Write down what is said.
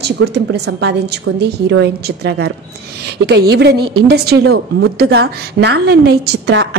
గుర్తింపును సంపాదించుకుంది హీరోయిన్ చిత్ర గారు. ఇక ఈవిడని ఇండస్ట్రీలో ముద్దుగా నాల్లెన్నై చిత్ర.